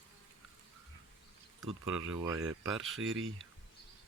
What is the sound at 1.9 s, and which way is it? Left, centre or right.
Speech, right.